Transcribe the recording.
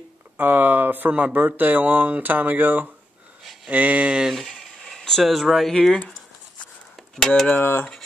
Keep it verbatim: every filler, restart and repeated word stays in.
Uh, for my birthday a long time ago, and it says right here that uh,